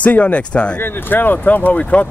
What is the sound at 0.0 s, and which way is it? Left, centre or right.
Speech, left.